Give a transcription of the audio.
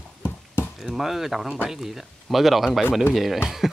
Mới đầu tháng 7 thì đó. Mới cái đầu tháng 7 mà nước vậy rồi.